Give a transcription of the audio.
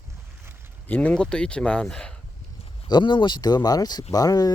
있는 곳도 있지만 없는 곳이 더 많을.